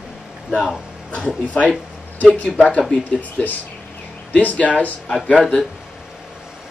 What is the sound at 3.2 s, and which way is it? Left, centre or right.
Speech, left.